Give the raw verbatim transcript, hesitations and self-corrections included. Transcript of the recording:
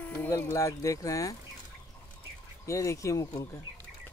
Google blog देख रहे हैं। ये देखिए मुकुल का।